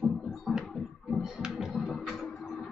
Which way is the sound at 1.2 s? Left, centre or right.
Centre.